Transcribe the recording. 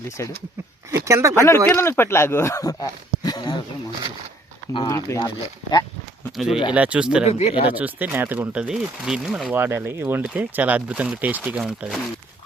తీసాడు. కింద. అన్నాడు, కింద నుంచి పట్లాగు. ముదిరిపోయింది. ఇది ఇలా చూస్తారు, ఇలా చూస్తే నేతగా ఉంటుంది. దీన్ని మనం వాడాలి, వండితే చాలా అద్భుతంగా టేస్టీగా ఉంటుంది.